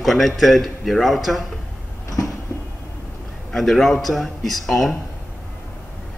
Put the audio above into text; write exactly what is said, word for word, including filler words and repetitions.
Connected the router and the router is on.